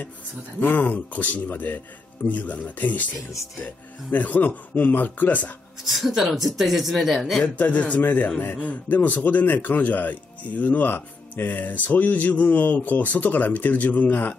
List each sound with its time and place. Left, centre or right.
0.6 s a man's voice: left
4.1 s a man's voice: left
5.9 s speech: centre
7.4 s a man's voice: left